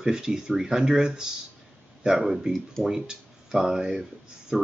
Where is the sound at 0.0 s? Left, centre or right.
Centre.